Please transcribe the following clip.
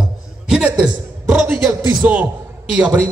Jinetes, rodilla al piso y abrimos.